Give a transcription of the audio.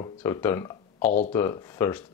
So turn all the first